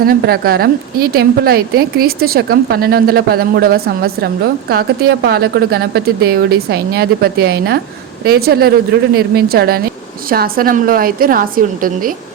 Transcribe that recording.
ప్రకారం ఈ టెంపుల్ అయితే క్రీస్తు శకం 1213వ సంవత్సరంలో కాకతీయ పాలకుడు గణపతి దేవుడి సైన్యాధిపతి అయిన రేచర్ల రుద్రుడు నిర్మించాడని శాసనంలో అయితే రాసి ఉంటుంది.